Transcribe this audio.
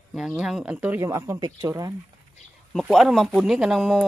Yang anthurium akong picturean. Makuha man pud ni kanang mo.